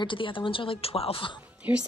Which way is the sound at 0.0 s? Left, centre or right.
Centre.